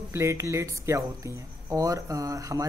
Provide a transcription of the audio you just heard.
Platelets क्या होती हैं और हमारे।